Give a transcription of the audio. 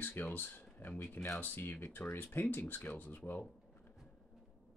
Skills, and we can now see Victoria's painting skills as well.